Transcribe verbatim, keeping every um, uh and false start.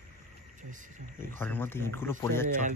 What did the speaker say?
এই ঘরের মধ্যে ইটগুলো পড়ে যাচ্ছে।